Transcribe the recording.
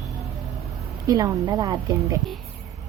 ఇలా ఉండాలి ఆద్య అంటే.